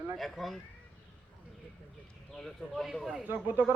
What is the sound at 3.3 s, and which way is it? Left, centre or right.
Speech, right.